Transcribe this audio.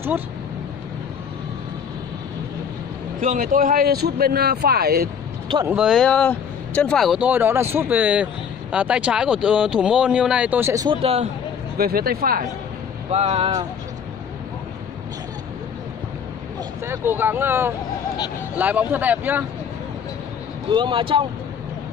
Chút. Thường thì tôi hay sút bên phải thuận với chân phải của tôi, đó là sút về tay trái của thủ môn. Nhưng hôm nay tôi sẽ sút về phía tay phải và sẽ cố gắng lái bóng thật đẹp nhá. Hướng mà trong.